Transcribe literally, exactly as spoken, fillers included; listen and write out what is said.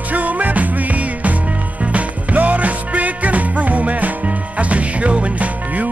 To me, please. Lord is speaking through me as he's showing you.